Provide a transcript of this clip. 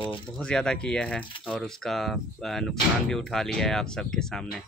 बहुत ज़्यादा किया है और उसका नुकसान भी उठा लिया है आप सबके सामने।